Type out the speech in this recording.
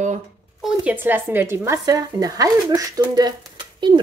Und jetzt lassen wir die Masse eine halbe Stunde in